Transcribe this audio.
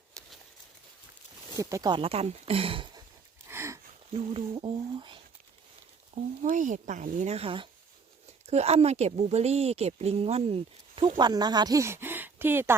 เก็บไปก่อนละกัน ดูดูโอ้ย โอ้ยเห็ดป่านี้นะคะ คืออ้ำมาเก็บบลูเบอร์รี่ เก็บลิงง่อนทุกวันนะคะ ที่ต